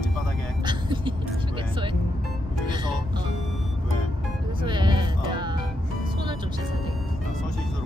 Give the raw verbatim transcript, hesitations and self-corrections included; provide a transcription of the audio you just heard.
바닥에. 휴게소에. 휴게소. 어. 왜? 휴게소에 어. 내가 손을 좀 씻어야 되겠다. 아, 손 씻으러.